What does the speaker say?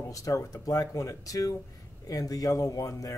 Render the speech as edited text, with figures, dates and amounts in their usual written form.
We'll start with the black one at 2 and the yellow one there.